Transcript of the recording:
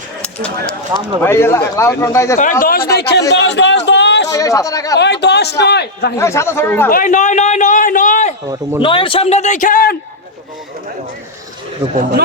ওই 10 দেখেন, 10 10 10, ওই 10 9, ওই 9 9 9 9, 9-এর সামনে দেখেন। রূপম।